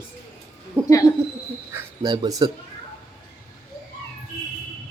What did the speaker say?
नाही बसत.